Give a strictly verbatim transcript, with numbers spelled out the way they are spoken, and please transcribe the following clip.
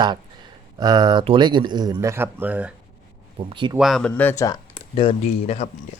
จาก ตัวเลขอื่นๆนะครับมา ผมคิดว่ามันน่าจะเดินดีนะครับเนี่ย